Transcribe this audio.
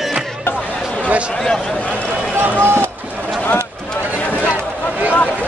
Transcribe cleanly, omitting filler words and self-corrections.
ماشي.